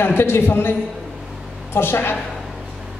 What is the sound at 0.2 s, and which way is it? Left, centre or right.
A man's voice, left.